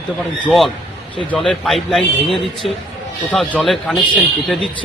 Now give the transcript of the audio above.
পারেন জল, সেই জলের পাইপ লাইন ভেঙে দিচ্ছে, কোথাও জলের কানেকশন কেটে দিচ্ছে।